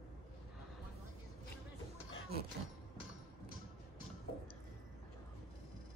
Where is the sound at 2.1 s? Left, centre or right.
Left.